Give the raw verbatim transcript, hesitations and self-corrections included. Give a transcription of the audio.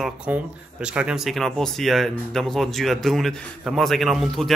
Kon, për shkak se i kena bo si e, do më thonë, ngjyra drunit, për mas e kena montu.